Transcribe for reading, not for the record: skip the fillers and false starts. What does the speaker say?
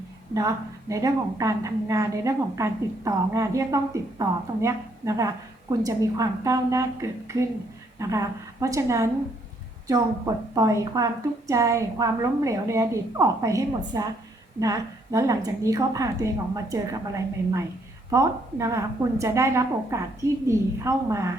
เนาะในเรื่องของการทำงานในเรื่องของการติดต่องานที่จะต้องติดต่อตรงนี้นะคะคุณจะมีความก้าวหน้าเกิดขึ้นนะคะเพราะฉะนั้น จงปลดปล่อยความทุกข์ใจความล้มเหลวในอดีตออกไปให้หมดซะนะแล้วหลังจากนี้ก็พาตัวเองออกมาเจอกับอะไรใหม่ๆเพราะนะคะคุณจะได้รับโอกาสที่ดีเข้ามา